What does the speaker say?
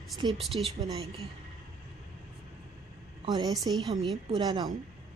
Slip stitch बनाएंगे और ऐसे ही हम ये पूरा राउंड।